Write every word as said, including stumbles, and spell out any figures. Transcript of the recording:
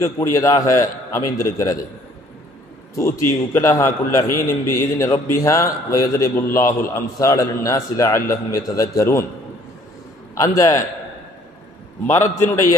கூடியதாக அமைந்திருக்கிறது. தூத்தி உக்கலஹா குல்ல ஹீனின் பி இத்னி ரப்பிஹா வயத்ரிபுல்லாஹுல் அம்சால லின்னாசி லஅல்லஹும் யததக்கரூன். அந்த மரத்தினுடைய